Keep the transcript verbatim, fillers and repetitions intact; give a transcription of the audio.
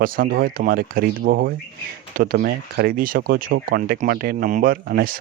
પસંદ હોય, તમારે ખરીદવો હોય તો તમે ખરીદી શકો છો. કોન્ટેક માટે નંબર અને.